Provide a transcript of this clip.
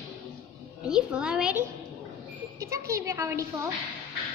Are you full already? It's okay if you're already full.